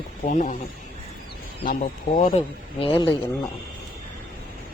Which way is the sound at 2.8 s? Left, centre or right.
Left.